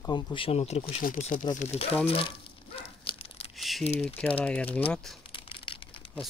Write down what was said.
Că am pus și anul trecut și am pus aproape de toamnă și chiar a iernat. A